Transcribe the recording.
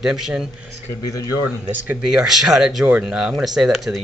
Redemption. This could be the Jordan. This could be our shot at Jordan. I'm going to say that to the